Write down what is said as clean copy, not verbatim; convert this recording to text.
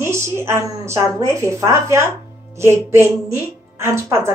Nisy an'izany hoe vehivavy lehiben'ny andrim-panjakana.